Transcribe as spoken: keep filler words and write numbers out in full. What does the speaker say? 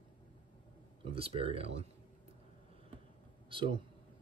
Of this Barry Allen. So,